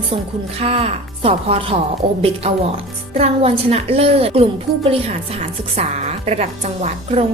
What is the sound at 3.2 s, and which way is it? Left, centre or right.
A woman's voice, right.